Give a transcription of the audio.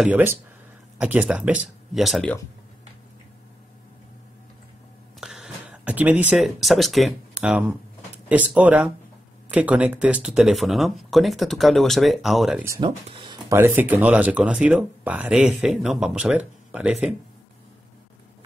Salió, ¿ves? Aquí está, ¿ves? Ya salió. Aquí me dice, ¿sabes qué? Es hora que conectes tu teléfono, ¿no? Conecta tu cable USB ahora, dice, ¿no? Parece que no lo has reconocido, parece, ¿no? Vamos a ver, parece.